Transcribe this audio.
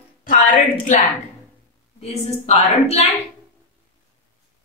Thyroid gland. This is thyroid gland.